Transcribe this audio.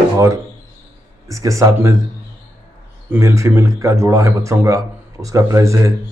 और इसके साथ में मेल फीमेल का जोड़ा है बच्चों का, उसका प्राइस है।